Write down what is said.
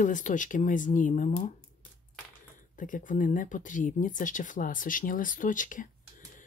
Листочки ми знімемо, так як вони не потрібні. Це ще фласочні листочки.